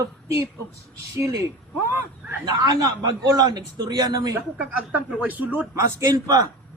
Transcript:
Tip of Chile. Ha? Naana, bag-o lang, nagstorya nami. Dako kag agtang pero way sulod. Maskin pa.